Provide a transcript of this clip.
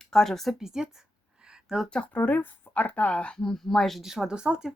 Каже, все піздець. На Липцях прорив, арта майже дійшла до Салтівки.